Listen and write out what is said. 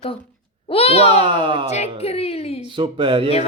To. Wow! Jack Grealish. Super, jest.